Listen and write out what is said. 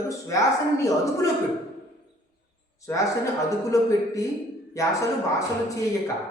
శ్వాసని నీ అదుపులో పెట్టు. శ్వాసని అదుపులో పెట్టి యాసలు భాషలు చేయక.